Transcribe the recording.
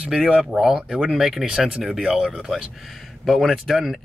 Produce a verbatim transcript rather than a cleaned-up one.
Video up raw, it wouldn't make any sense and it would be all over the place. But when it's done in